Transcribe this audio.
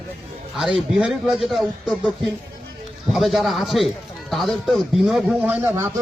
আর এই বিহারিগুলো যেটা উত্তর দক্ষিণ ভাবে যারা আছে তাদের তো দিনও ঘুম হয় না, রাতও।